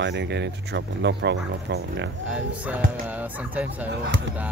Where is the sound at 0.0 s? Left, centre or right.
Right.